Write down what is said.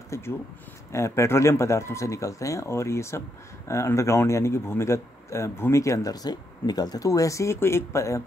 जो पेट्रोलियम पदार्थों से निकलते हैं और ये सब अंडरग्राउंड यानी कि भूमिगत भूमि के अंदर से निकलते हैं। तो वैसे ही कोई एक